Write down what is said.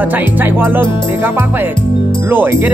Chạy qua lưng thì các bác phải lổi cái.